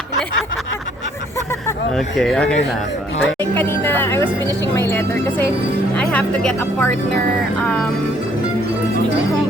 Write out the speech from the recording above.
Okay na ako. Like kanina, I was finishing my letter kasi I have to get a partner.